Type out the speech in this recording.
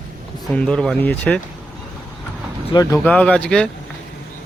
খুব সুন্দর বানিয়েছে। চলো ঢোকা হোক আজকে।